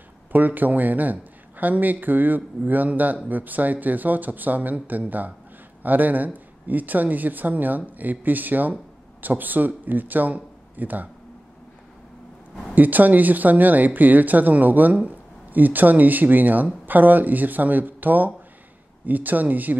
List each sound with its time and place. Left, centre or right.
0.3 s speech: right
12.7 s speech: right